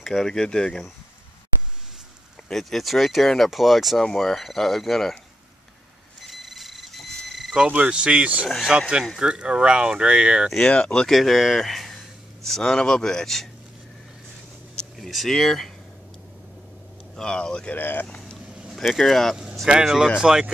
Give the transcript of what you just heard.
Gotta get digging. It's right there in the plug somewhere. I'm gonna. Kobler sees something around right here. Yeah, look at her. Son of a bitch. Can you see her? Oh, look at that. Pick her up. Kind of looks like